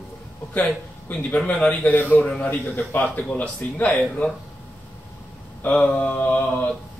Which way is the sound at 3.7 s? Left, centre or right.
Left.